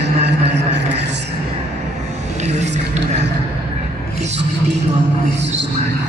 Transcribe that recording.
Al mar para embarcarse, pero es capturado y sometido a un juicio sumario.